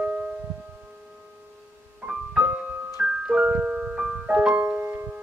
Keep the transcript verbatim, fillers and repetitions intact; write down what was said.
(no speech)